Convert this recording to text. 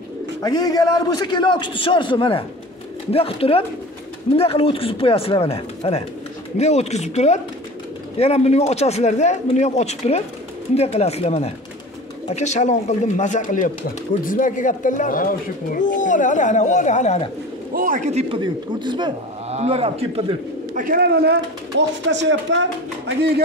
Agar egalari bo'lsa, kelib olib tushorsin mana. Bunday qilib turib, bunday qilib o'tkazib qo'yasizlar mana. Mana. Bunday o'tkazib turib, yana buni ochasizlarda, buni ham ochib turib, bunday qilasizlar mana. Aka shalon qildim, maza qilyapti. Ko'rdingizmi aka kaptarlar? Ha, o'sha ko'rdim. O, ana, ana, ana, ana, ana. O aka tepada yuribdi, ko'rdingizmi? Ular ham tepada yuribdi. Akalar mana oqni tashlayapman. Aka.